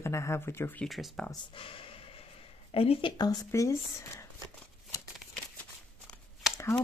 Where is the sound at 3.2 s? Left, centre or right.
Left.